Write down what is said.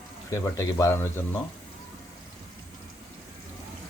ফ্লেভারটাকে বাড়ানোর জন্য।